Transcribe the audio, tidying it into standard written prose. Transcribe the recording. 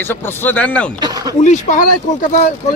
এসব প্রশ্রয় দেন না উনি। পুলিশ পাহারায় কলকাতা।